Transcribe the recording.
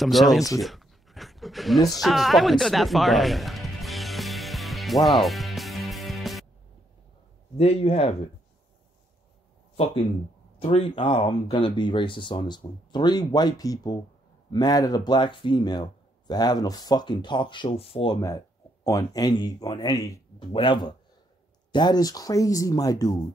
Girl shit. And this shit's I wouldn't go that far. Wow. There you have it. Fucking three. Oh, I'm gonna be racist on this one. Three white people mad at a black female for having a fucking talk show format on any whatever. That is crazy, my dude.